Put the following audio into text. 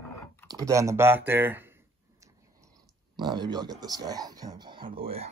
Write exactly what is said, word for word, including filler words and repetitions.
Put that in the back there. Well, maybe I'll get this guy kind of out of the way.